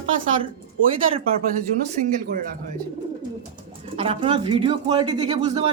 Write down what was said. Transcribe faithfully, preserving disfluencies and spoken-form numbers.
Purpose আর ওয়েদারের পারপাসের জন্য single করে রাখা হয়েছে। আর আপনারা ভিডিও কোয়ালিটি দেখে বুঝতে পারছেন।